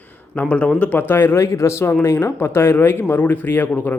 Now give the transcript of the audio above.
நம்மள்ட்ட வந்து 10,000 ரூபாய்க்கு ட்ரெஸ் வாங்குனீங்கன்னா 10,000 ரூபாய்க்கு மறுபடியும் ஃப்ரீயாக கொடுக்குறோம்.